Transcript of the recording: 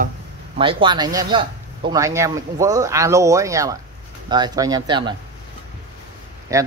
Máy khoan này anh em nhá. Không là anh em mình cũng vỡ alo ấy anh em ạ. Đây cho anh em xem này. Em.